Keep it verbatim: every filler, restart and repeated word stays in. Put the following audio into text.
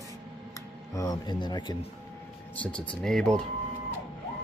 Um, and then I can, since it's enabled,